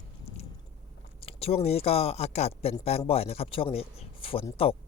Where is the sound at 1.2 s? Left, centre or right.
Left.